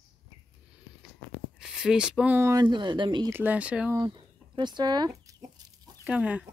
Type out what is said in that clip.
Fish bone, let them eat later on. Rooster, come here.